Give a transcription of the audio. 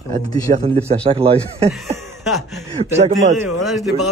هاد التيشيرت نلبسه chaque live. Chaque match. Voilà, je l'ai pas.